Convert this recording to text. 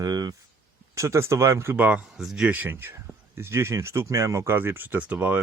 Przetestowałem chyba z 10. Z 10 sztuk miałem okazję, przetestowałem.